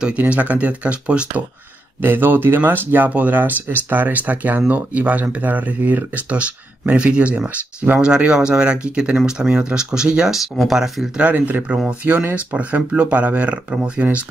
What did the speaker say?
Y tienes la cantidad que has puesto de DOT y demás, ya podrás estar estaqueando y vas a empezar a recibir estos beneficios y demás. Si vamos arriba vas a ver aquí que tenemos también otras cosillas, como para filtrar entre promociones, por ejemplo, para ver promociones.